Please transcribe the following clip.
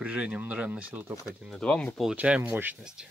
Напряжение умножаем на силу тока 1,2, мы получаем мощность.